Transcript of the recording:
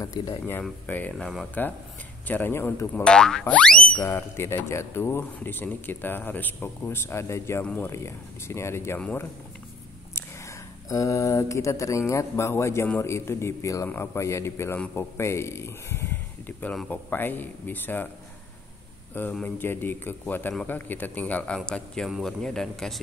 Tidak nyampe. Nah, maka caranya untuk melompat agar tidak jatuh, di sini kita harus fokus, ada jamur ya. Di sini ada jamur. Kita teringat bahwa jamur itu di film apa ya? Di film Popeye. Di film Popeye bisa menjadi kekuatan. Maka kita tinggal angkat jamurnya dan kasih.